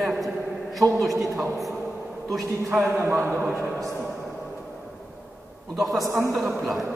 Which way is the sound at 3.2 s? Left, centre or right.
Right.